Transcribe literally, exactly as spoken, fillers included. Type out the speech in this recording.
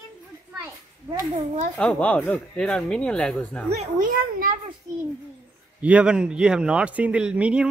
Which my brother loves. Oh wow, look, there are Minion Legos now. We, we have never seen these. You haven't, you have not seen the Minion?